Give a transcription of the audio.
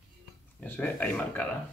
Ya se ve ahí marcada.